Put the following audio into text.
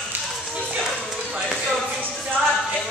He's gonna move my face.